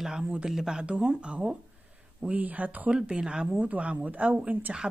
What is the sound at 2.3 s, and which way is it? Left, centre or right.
Speech, right.